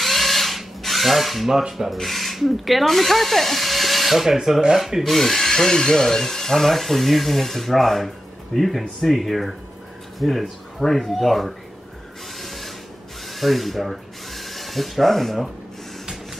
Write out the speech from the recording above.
That's much better. Get on the carpet. Okay, so the FPV is pretty good. I'm actually using it to drive, but you can see here, it is crazy dark. Crazy dark. It's driving though.